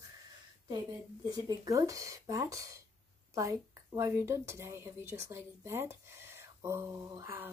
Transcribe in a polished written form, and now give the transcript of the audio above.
Day been? Has it been good? Bad? Like, what have you done today? Have you just laid in bed? Or have